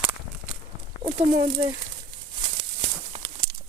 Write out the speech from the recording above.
Отому дві.